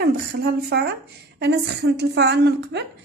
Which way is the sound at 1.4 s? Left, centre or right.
Right.